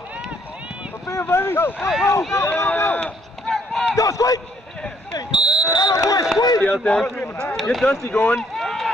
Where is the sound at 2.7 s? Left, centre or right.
Left.